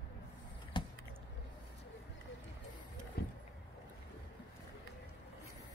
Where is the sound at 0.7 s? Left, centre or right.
Left.